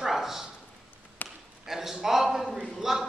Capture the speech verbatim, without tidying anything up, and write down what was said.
Trust and is often reluctant.